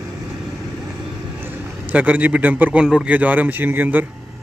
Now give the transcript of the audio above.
Check करें जी, भी dumper को अनलोड किया जा रहा है मशीन के अंदर।